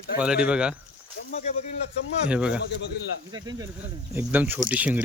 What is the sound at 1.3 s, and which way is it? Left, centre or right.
Speech, centre.